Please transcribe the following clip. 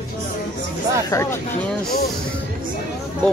Short jeans. Bom.